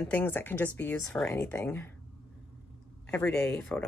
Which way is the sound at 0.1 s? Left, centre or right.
Centre.